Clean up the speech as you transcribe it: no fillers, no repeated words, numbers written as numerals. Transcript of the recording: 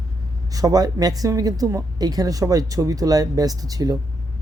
সবাই ম্যাক্সিমামই কিন্তু এইখানে সবাই ছবি তোলায় ব্যস্ত ছিল।